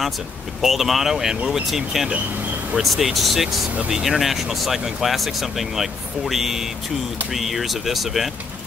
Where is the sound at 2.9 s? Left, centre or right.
Centre.